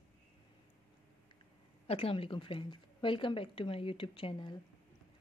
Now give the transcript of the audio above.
Assalamu alaikum friends, welcome back to my YouTube channel.